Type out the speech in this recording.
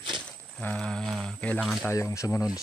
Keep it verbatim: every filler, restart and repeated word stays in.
Uh, kailangan tayong sumunod.